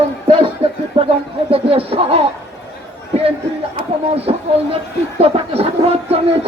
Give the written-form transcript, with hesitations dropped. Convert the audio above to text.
দেশ নেত্রী বেগম খালেদা জিয়া সহ বিএনপির আপামর সকল নেতৃত্ব তাকে সাধুবাদ জানিয়েছে।